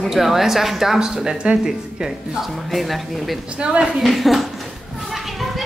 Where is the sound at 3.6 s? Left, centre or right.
Right.